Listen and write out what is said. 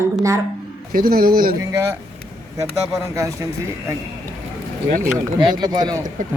పాల్గొన్నారు. ముఖ్యంగా పెద్దాపురం కాన్స్టిట్యున్సీ వేట్లపాలెం.